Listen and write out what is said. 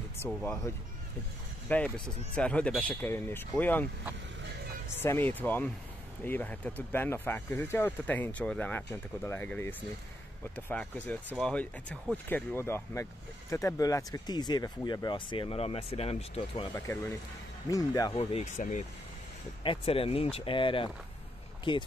Szóval, hogy beljebb az utcáról, de be se kell jönni, és olyan szemét van évek, tehát ott benne a fák között, ja, ott a tehéncsordán átmentek oda lehegelészni, ott a fák között, szóval, hogy egyszer hogy kerül oda, meg, tehát ebből látszik, hogy 10 éve fújja be a szél, mert a messzire nem is tudott volna bekerülni. Mindenhol végig szemét. Egyszerűen nincs erre két.